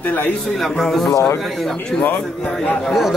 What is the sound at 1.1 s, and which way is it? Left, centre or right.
Speech, left.